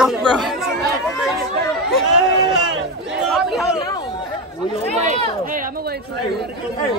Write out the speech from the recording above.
Bro. Hey, I'm gonna wait till.